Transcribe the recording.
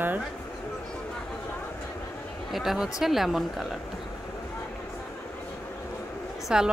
এটা হচ্ছে লেমন কালারটা। সালোয়ার।